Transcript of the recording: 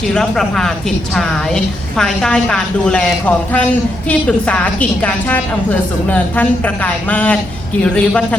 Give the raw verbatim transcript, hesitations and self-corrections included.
จิรประภาถิตฉาย ภายใต้การดูแลของท่านที่ปรึกษากิ่งกาชาดอำเภอสูงเนินท่านประกายมาศกิริวัฒ